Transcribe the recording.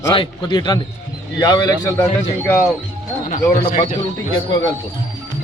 ఈ 50 లక్షలు దాటాక ఇంకా ఎవరైనా భక్తులు ఉంటే ఇంకెక్కువ కలుపువచ్చు.